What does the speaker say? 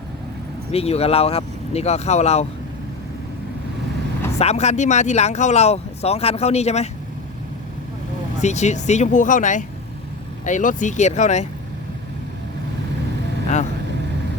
วิ่งอยู่กับเราครับ นี่ก็เข้าเรา สามคันที่มาทีหลังเข้าเราสองคันเข้านี่ใช่ไหม สีชมพูเข้าไหน ไอ้รถสีเกตเข้าไหน อ้าว